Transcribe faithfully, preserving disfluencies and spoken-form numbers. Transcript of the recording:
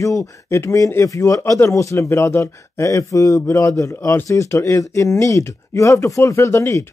You, it means if your other Muslim brother, if uh, brother or sister is in need, you have to fulfill the need.